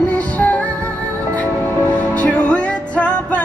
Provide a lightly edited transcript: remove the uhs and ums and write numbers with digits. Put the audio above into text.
ชีวิตเธอเป็น